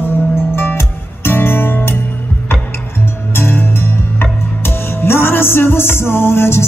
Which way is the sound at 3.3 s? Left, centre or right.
Left.